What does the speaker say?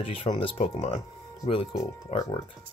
From this Pokemon. Really cool artwork.